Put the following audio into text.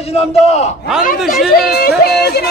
퇴진한다. 반드시.